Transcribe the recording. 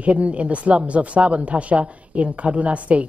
Hidden in the slums of Sabon Tasha in Kaduna State.